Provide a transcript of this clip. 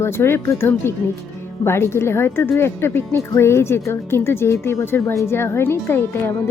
বছরের প্রথম পিকনিক। বাড়ি গেলে হয়তো দু একটা পিকনিক হয়েই যেত, কিন্তু যেহেতু এবছর বাড়ি যাওয়া হয়নি তাই এটাই আমাদের।